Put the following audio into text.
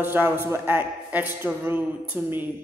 Drivers would act extra rude to me.